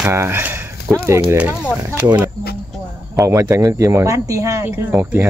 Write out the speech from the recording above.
พากุดเองเลย ช่วยหน่อย ออกมาจากนั่นกี่โมง บ้านตี 5 ครึ่ง ออกตี